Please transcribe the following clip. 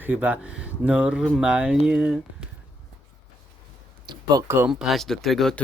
Chyba normalnie pokąpać do tego to.